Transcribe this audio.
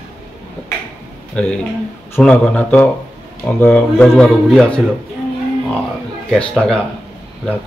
এই সোনা গয়না তো অন্তত 10-12 ভরি আছিল, আর ক্যাশ টাকা যা।